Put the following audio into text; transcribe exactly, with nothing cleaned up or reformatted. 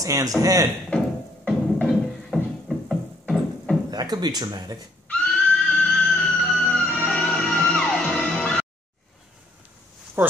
Anne's head. That could be traumatic. Of course,